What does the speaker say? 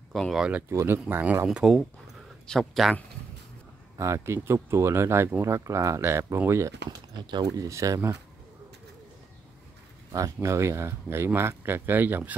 Còn gọi là chùa nước mặn Long Phú, Sóc Trăng. Kiến trúc chùa nơi đây cũng rất là đẹp luôn quý vị, cho quý vị xem ha. Đây, người nghỉ mát kế dòng sông.